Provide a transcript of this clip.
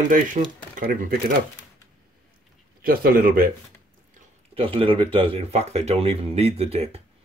Foundation. Can't even pick it up. Just a little bit. Just a little bit does. In fact, they don't even need the dip.